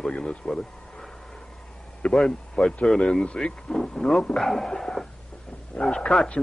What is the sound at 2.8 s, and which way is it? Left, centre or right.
Speech, centre.